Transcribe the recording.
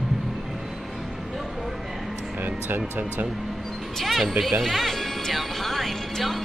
And 10, 10, 10. 10 Big Ben. Down behind. Don't.